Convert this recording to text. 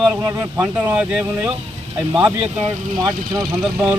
వరకు ఉన్నటువంటి పంటలు అయితే ఏమున్నాయో అవి మాఫీ చేస్తున్నటువంటి మాట ఇచ్చిన సందర్భంలో.